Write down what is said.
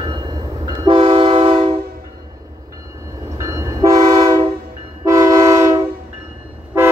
(no speech)